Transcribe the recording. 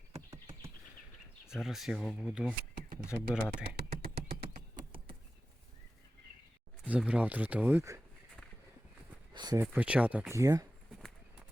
Зараз його буду забирати. Забрав трутовик. Все, початок є.